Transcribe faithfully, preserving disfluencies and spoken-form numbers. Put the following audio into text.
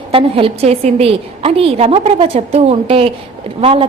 తను హెల్ప్ చేసింది అని రమాప్రభ చెప్తూ ఉంటే వాళ్ళ.